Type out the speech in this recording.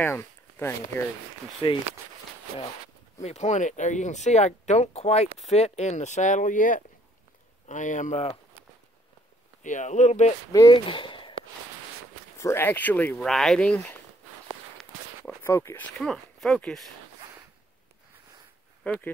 Thing here, you can see. Let me point it there. You can see I don't quite fit in the saddle yet. I am, yeah, a little bit big for actually riding. What, focus. Come on, focus. Focus.